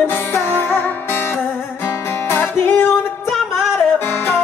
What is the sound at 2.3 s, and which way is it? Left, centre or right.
Music, left.